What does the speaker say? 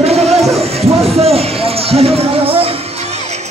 좋았어요. 다시 한번 가요.